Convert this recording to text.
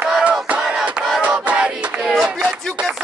करो, खड़ा करो बैरिकेड। तो बीएचयू के।